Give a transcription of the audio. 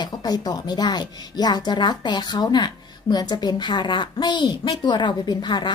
ก็ไปต่อไม่ได้ อยากจะรักแต่เขาน่ะ เหมือนจะเป็นภาระไม่ตัวเราไปเป็นภาระ